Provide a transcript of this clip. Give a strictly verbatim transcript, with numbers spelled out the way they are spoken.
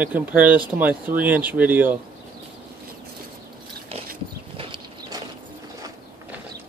Compare this to my three inch video.